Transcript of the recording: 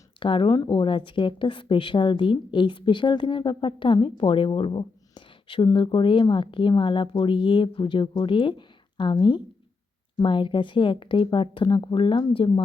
কারণ ওর আজকে একটা স্পেশাল দিন। এই স্পেশাল দিনের ব্যাপারটা আমি পরে বলবো। সুন্দর করে মাকে মালা পরিয়ে পুজো করে আমি মায়ের কাছে একটাই প্রার্থনা করলাম যে মা।